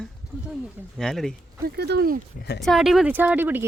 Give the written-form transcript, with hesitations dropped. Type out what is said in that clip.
ഞാനടി. തൂങ്ങി ചാടി മതി, ചാടി പിടിക്കും.